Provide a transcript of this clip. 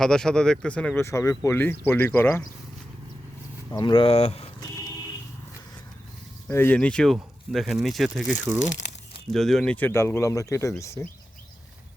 সাদা সাদা দেখতেছেন, এগুলো সবই পলি পলি করা। আমরা এই যে নিচেও দেখেন, নিচে থেকে শুরু, যদিও নিচের ডালগুলো আমরা কেটে দিচ্ছি।